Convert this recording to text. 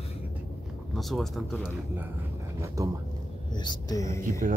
Fíjate, no subas tanto la toma. Aquí.